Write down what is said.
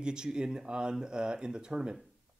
Get you in on in the tournament.